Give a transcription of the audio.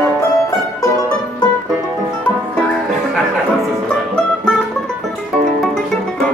This is right.